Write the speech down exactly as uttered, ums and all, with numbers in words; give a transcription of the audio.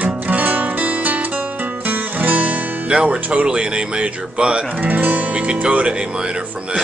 Now we're totally in A major, but Okay. we could go to A minor from that.